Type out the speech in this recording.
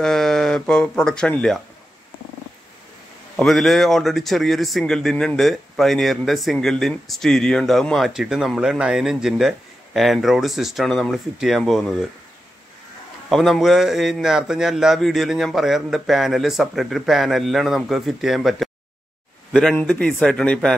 ഇപ്പോൾ പ്രൊഡക്ഷൻ ഇല്ല. അപ്പോൾ ഇതിൽ ഓൾറെഡി ചെറിയൊരു സിംഗിൾ ഡിൻ ഉണ്ട്, പയനിയറിന്റെ single din stereo ഉണ്ട്. അത് മാറ്റിയിട്ട് നമ്മൾ 9 ഇഞ്ചിന്റെ ആൻഡ്രോയിഡ് സിസ്റ്റമാണ് നമ്മൾ ഫിറ്റ് ചെയ്യാൻ പോകുന്നത്. അപ്പോൾ നമുക്ക് നേരത്തെ ഞാൻ എല്ലാ വീഡിയോയിലും ഞാൻ പറയാറുണ്ട്, പാനൽ സെപ്പറേറ്റ് പാനലിലാണ് നമുക്ക് ഫിറ്റ് ചെയ്യാൻ പറ്റുക. ഇത് രണ്ട് പീസായിട്ടാണ് ഈ പാനൽ.